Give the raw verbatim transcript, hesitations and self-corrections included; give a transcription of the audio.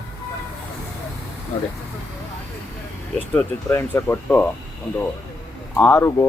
ನೋಡಿ, ಎಷ್ಟು ಚಿತ್ರಹಿಂಸೆ ಕೊಟ್ಟು ಒಂದು ಆರು ಗೋ.